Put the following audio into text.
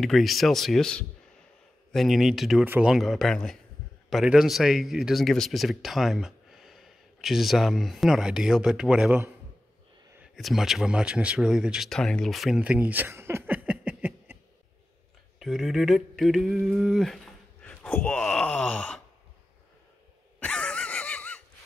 Degrees Celsius, then you need to do it for longer, apparently. But it doesn't say, it doesn't give a specific time, which is not ideal, but whatever. It's much of a muchness, really. They're just tiny little fin thingies. Do do do do do do. Whoa.